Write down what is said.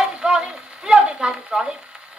This morning, lovely time this morning.